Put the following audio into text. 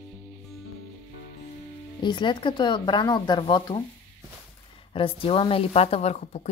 И след като е отбрана от дървото, разстиламе липата върху покривката.